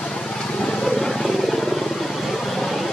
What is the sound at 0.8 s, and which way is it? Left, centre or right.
Vehicle, centre.